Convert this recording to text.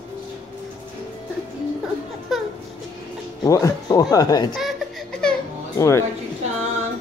What? What? What? Bite your tongue.